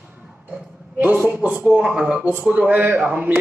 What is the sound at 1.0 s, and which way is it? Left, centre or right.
A man's voice, right.